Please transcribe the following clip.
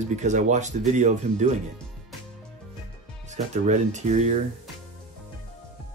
Because I watched the video of him doing it. It's got the red interior.